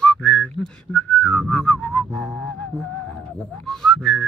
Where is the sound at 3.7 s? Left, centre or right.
Centre.